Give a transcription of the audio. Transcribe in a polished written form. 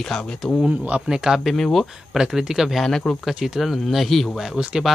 दिखाओगे, तो उन अपने काव्य में वो प्रकृति का भयानक रूप का चित्रण नहीं हुआ है। उसके बाद।